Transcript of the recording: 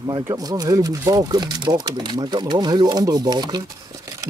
Maar ik had nog wel een heleboel balken binnen. Maar ik had nog wel een heleboel andere balken.